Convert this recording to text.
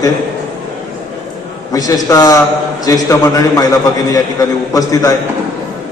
विशेषतः ज्येष्ठ मंडळी, महिला भगिनी या ठिकाणी उपस्थित आहे.